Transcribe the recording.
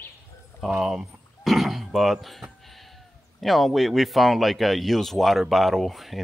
But you know, we found like a used water bottle.